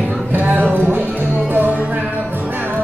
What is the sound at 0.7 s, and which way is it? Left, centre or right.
Music, right.